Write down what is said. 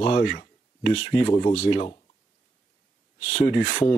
Courage de suivre vos élans, ceux du fond.